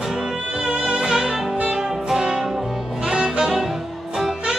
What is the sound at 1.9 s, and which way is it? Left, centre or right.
Music, centre.